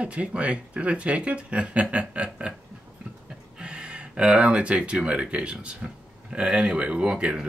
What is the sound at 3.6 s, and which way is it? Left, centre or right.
Speech, centre.